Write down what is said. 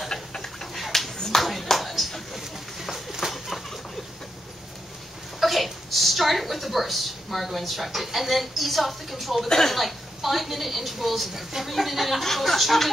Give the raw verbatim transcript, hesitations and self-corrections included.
Why not? Okay, start it with a burst, Margot instructed, and then ease off the control, but then in like five-minute intervals, and then three-minute intervals, two-minute.